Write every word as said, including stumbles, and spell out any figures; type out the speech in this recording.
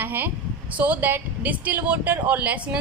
है, so that distil water और लेसमैन।